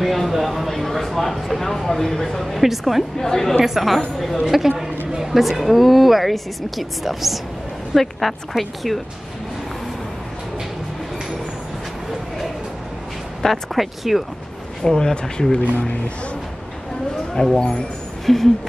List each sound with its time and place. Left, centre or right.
0.0 s speech: centre
3.2 s speech: centre
3.6 s speech: centre
13.4 s speech: centre
14.8 s speech: centre
17.3 s speech: centre
17.6 s speech: left
18.2 s a sound: centre